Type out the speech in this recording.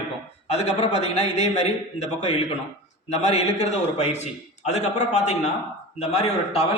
இருக்கும். அதுக்கப்புறம் பார்த்தீங்கன்னா இதே மாதிரி இந்த பக்கம் இழுக்கணும். இந்த மாதிரி இழுக்கிறது ஒரு பயிற்சி. அதுக்கப்புறம் பார்த்தீங்கன்னா இந்த மாதிரி ஒரு டவல்.